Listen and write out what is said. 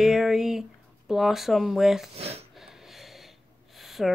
Cherry blossom with.